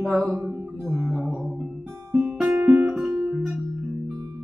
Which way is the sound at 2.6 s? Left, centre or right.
Centre.